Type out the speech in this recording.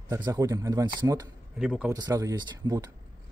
Так, заходим в Advanced Mode, либо у кого-то сразу есть boot.